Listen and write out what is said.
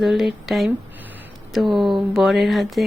দোলের টাইম, তো বরের হাতে।